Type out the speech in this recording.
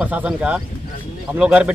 प्रशासन का। हम लोग घर पे।